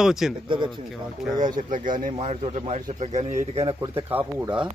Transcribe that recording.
వచ్చింది. పెద్దగా వచ్చింది. కూరగాయ చెట్లకు కానీ, మామిడి తోట మామిడి చెట్లకు కానీ ఏటికైనా కొడితే కాపు కూడా.